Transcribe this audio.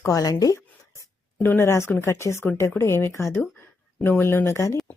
కోవాలండి. నూనె రాసుకుని కట్ చేసుకుంటే కూడా ఏమీ కాదు. నువ్వుల నూనె కానీ.